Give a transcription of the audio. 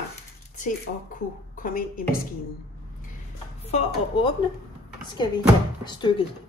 Til at kunne komme ind i maskinen. For at åbne skal vi have stykket.